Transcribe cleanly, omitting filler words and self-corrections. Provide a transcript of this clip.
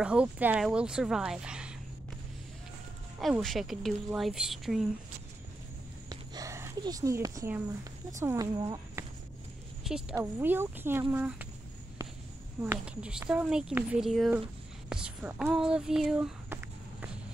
Hope that I will survive. I wish I could do live stream. I just need a camera. That's all I want. Just a real camera where I can just start making videos for all of you.